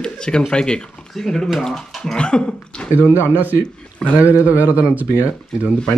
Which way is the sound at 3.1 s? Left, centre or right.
Left.